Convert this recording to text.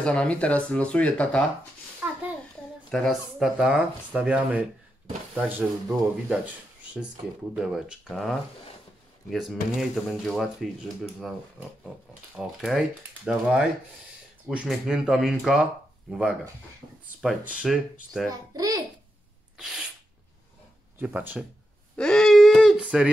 Za nami, teraz losuje tata. A teraz. Teraz tata stawiamy tak, żeby było widać wszystkie pudełeczka. Jest mniej, to będzie łatwiej, żeby... Okej, dawaj. Uśmiechnięta minka. Uwaga. Spaj, 3, 4. Gdzie patrzy? Ej, seria.